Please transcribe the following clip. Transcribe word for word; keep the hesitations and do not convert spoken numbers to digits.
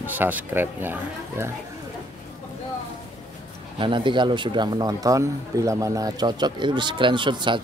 Subscribe-nya ya. Nah, nanti kalau sudah menonton, bila mana cocok itu di screenshot saja.